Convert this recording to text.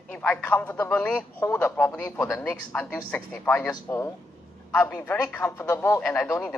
If I comfortably hold the property for the next until 65 years old, I'll be very comfortable and I don't need to.